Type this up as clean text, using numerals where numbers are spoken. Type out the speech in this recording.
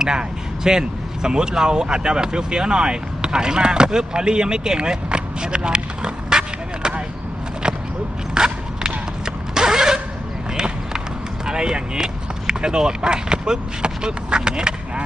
ได้ เช่น สมมุติเราอาจจะแบบเฟี้ยวๆหน่อยไถมาปึ๊บ ollie ยังไม่เก่งเลย ไม่เป็นไร ไม่เป็นไร ปึ๊บ อย่างนี้ อะไรอย่างนี้ กระโดดไปปึ๊บปึ๊บอย่างนี้นะ